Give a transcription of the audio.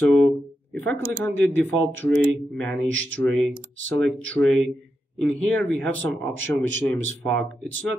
So if I click on the default tray, manage tray, select tray, in here we have some option which name is fog. It's not